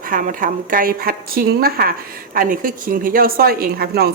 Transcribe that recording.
พามาทำไก่ผัดขิงนะคะ อันนี้คือขิงที่เย้าซอยเองค่ะพี่น้อง